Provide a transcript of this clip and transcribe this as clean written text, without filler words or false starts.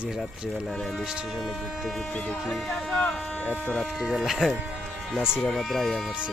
যে রাত্রিবেলা রেল স্টেশনে ঘুরতে ঘুরতে দেখি এত রাত্রিবেলায় নাসিরাবাদ আইয়া পড়ছে।